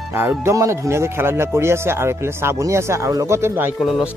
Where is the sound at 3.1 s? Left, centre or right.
Right.